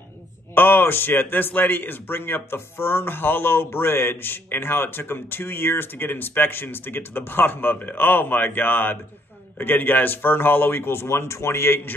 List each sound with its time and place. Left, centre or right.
0.6 s a man's voice: left